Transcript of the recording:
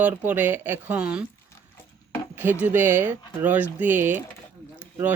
পরে এখন খেজুরের রস দিয়ে।